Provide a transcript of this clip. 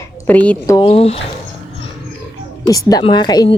Pritong isda, mga kainday.